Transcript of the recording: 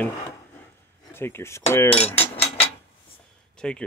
Take your square, take your